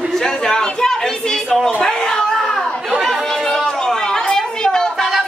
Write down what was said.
现在怎样？你跳 MC solo 没有啦，有 MC solo 啦。 MC 大家。